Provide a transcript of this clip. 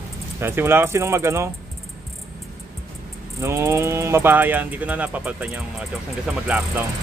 Simula kasi nung mabahayan, hindi ko na napapalitan yung mga chokes hanggang sa mag-lockdown.